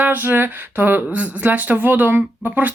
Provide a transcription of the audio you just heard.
To zlać to wodą, po prostu.